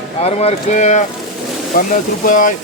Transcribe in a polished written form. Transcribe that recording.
R mark 50 रुपये.